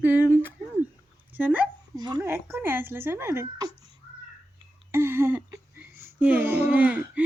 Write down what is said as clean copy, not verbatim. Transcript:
শোনা, মনু এক্ষুনি আসলে শোনা রে। হ্যাঁ।